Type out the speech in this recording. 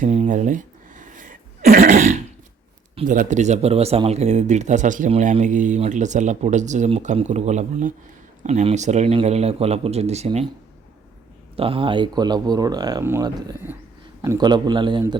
निघालेलं आहे. रात्रीचा प्रवास आम्हाला काही 1.5 तास असल्यामुळे आम्ही म्हटलं चला पुढंच मुक्काम करू कोल्हापूरला आणि आम्ही सरळ निघालेलो आहे कोल्हापूरच्या दिशेने. तर हा आहे कोल्हापूर रोड मुळात. आणि कोल्हापूरला आल्यानंतर.